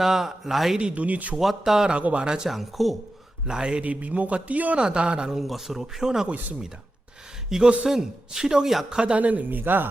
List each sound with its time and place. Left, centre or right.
0.0 s speech: centre
0.8 s speech: right
1.4 s speech: centre
1.9 s speech: right
2.5 s speech: centre
3.4 s speech: centre
3.8 s speech: right; by 5.4 s centre
5.4 s speech: centre
7.5 s speech: centre
8.9 s speech: centre
9.1 s speech: right